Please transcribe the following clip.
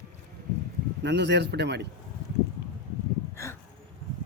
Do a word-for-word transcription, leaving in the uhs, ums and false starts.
ನನ್ನ ಸೇರಿಸ್ಬಿಟ್ಟೆ ಮಾಡಿ.